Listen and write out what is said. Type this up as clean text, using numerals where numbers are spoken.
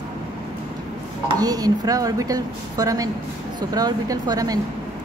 ये infra orbital foramen, supra orbital foramen।